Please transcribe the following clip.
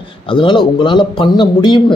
அதனால உங்களால் பண்ண முடியும்னு.